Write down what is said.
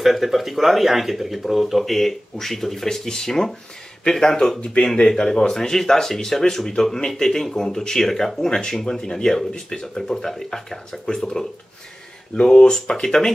Offerte particolari anche perché il prodotto è uscito di freschissimo, pertanto dipende dalle vostre necessità. Se vi serve subito mettete in conto circa una cinquantina di euro di spesa per portarvi a casa questo prodotto. Lo spacchettamento.